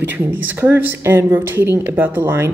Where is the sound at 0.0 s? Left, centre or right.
Right.